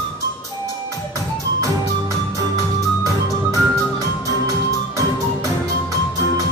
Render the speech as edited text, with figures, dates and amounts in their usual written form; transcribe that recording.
(no speech)